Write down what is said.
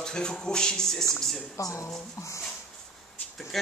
е около 60-70%. Така.